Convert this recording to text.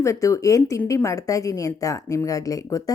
ಇವತ್ತು ಏನು ತಿಂಡಿ ಮಾಡ್ತಾ ಇದ್ದೀನಿ ಅಂತ ನಿಮಗಾಗಲೇ ಗೊತ್ತಾ.